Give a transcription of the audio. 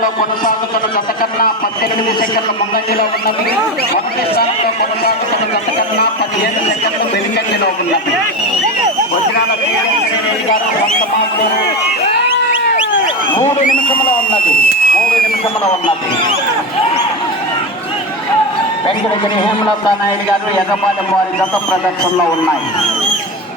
కొనసాగుతున్న జత కన్నా 18 సెకండ్ల ముందంజలో ఉన్నది. మొదటి స్థానంలో కొనసాగుతున్న జత కన్నా 15 సెకండ్లు వెనుకంజలో ఉన్నది. వజ్రాల తేజస్వి రెడ్డి గారు, సంతమాగులూరు. 3 నిమిషములో ఉన్నది. 3 నిమిషములో ఉన్నది. వెంకటగిరి హేమలత నాయుడు గారు, ఎర్రపాలెం వారి జత ప్రదర్శనలో ఉన్నాయి.